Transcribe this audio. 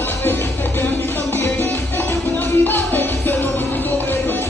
Es que aquí también, en tiempo de Navidades, se lo mando bello.